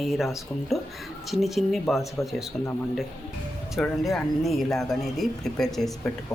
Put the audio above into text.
నెయ్యి రాసుకుంటూ చిన్ని చిన్ని బాల్స్గా చేసుకుందామండి. చూడండి, అన్నీ ఇలాగనేది ప్రిపేర్ చేసి పెట్టుకో.